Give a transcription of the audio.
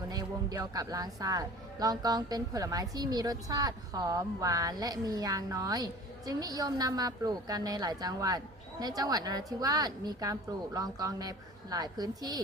ในวงเดียวกับลางสาดลองกองเป็นผลไม้ที่มีรสชาติหอมหวานและมียางน้อย จึงนิยมนำมาปลูกกันในหลายจังหวัด ในจังหวัดนราธิวาสมีการปลูกลองกองในหลายพื้นที่